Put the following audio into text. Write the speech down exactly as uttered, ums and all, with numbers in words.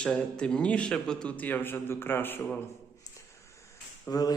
Ще темніше, бо тут я вже докрашував.